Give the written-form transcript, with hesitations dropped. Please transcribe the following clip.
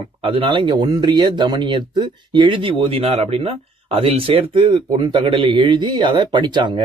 அதனால இங்க ஒன்றிய தமனியத்து எழுதி ஓதினார் அப்படின்னா அதில் சேர்த்து பொன் தகடில எழுதி அதை படிச்சாங்க.